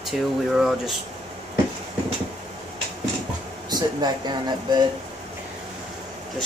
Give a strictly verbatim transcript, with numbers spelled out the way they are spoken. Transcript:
Two, we were all just sitting back there on that bed, just.